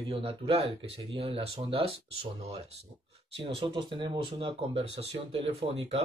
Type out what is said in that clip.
Natural, que serían las ondas sonoras, ¿no? Si nosotros tenemos una conversación telefónica,